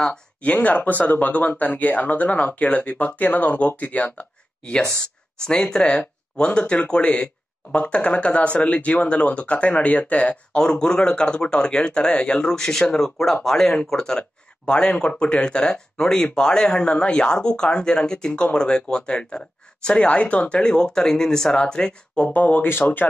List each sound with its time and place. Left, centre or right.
0.1 s speech: left
10.5 s speech: centre
12.4 s speech: centre
19.9 s speech: left
22.3 s speech: left
22.6 s speech: left